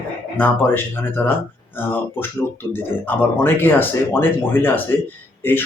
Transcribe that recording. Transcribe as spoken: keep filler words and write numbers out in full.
না পারে সেখানে তারা প্রশ্নের উত্তর দিতে। আবার অনেকে আছে, অনেক মহিলা আছে এই।